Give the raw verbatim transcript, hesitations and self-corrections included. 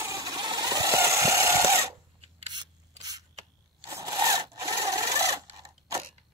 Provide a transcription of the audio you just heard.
(no speech)